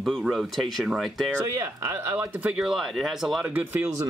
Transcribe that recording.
Boot rotation right there. So yeah, I like the figure a lot. It has a lot of good feels in